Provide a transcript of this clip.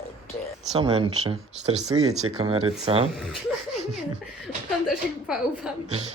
Co męczy? Stresuje cię kamery, co? Nie, wyglądasz jak bałwan.